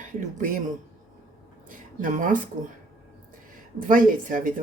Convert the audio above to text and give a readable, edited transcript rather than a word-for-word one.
Любиму намазку. Два яйця.